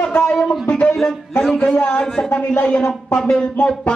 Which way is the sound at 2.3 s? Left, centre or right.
Left.